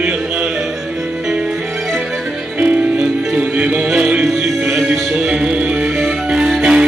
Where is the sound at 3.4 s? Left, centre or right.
Centre.